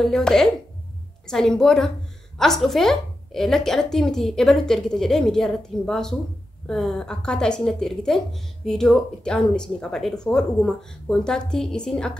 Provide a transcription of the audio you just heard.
Yoo ta'e saniin booda as dhufee lakki alatti miti ebalutti ergite jedhee miidiyaa irratti hin baasu. Akkaataa isin natti ergiteen viidiyoo itti aanuun isinii qabadhee dhufoo dhuguma contact isin akka.